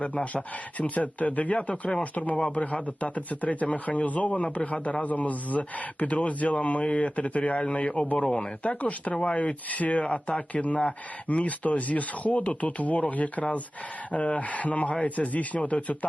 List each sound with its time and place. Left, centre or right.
0.0 s speech: left
8.2 s speech: left
8.8 s speech: left